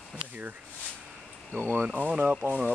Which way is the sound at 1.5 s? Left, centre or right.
Right.